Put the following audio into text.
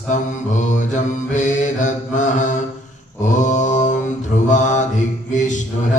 स्तम्भोजं वेदद्मः। ॐ ध्रुवादिग्विष्णुर।